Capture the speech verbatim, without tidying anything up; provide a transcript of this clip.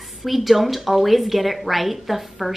We don't always get it right the first